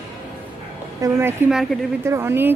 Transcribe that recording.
এবং একই মার্কেটের ভিতরে অনেক।